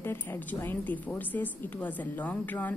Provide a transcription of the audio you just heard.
Had joined the forces. It was a long drawn